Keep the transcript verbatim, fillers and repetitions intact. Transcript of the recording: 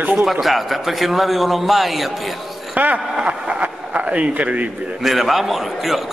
Compattata perché non avevano mai aperte. È incredibile. Ne eravamo, io.